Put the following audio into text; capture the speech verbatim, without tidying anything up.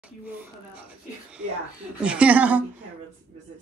You will come out if you. Yeah, yeah. Yeah. He can't resist.